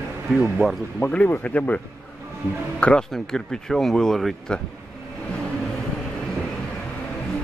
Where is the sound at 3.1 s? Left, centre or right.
Centre.